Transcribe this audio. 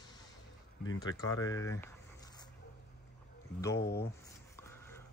Dintre care două.